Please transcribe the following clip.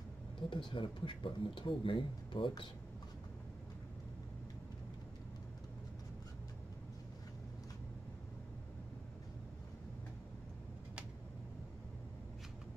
I thought this had a push button that told me, but.